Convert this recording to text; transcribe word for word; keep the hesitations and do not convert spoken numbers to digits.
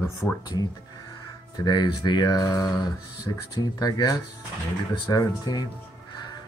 The fourteenth. Today's the uh, sixteenth, I guess. Maybe the seventeenth.